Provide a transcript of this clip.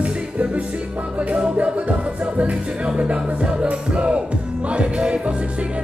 De muziek maakt me dood, elke dag hetzelfde liedje, elke dag dezelfde flow. Maar ik leef als ik zing.